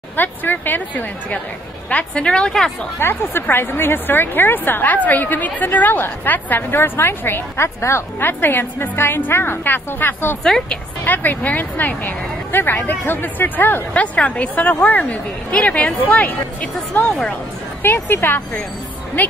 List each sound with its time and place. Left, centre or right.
0.1 s speech: left; by 2.7 s centre
3.0 s speech: left
8.2 s a woman's voice: left
10.4 s speech: centre
11.1 s speech: left
17.8 s a woman's voice: left